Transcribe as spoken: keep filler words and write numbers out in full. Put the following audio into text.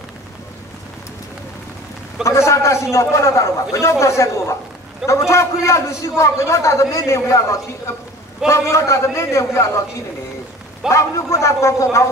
ပကစားတစီညောပေါ်လာတော့ပါဘယ်တော့ပေါ်ဆက်တော့ပါတော့တော့ခွေရလူစီကောကညောတာတမင်းနေဝရတော့ချီဘောကညောတာတမင်းနေဝရတော့ချီနေဘာမလို့ကိုတာကောကောဘာ။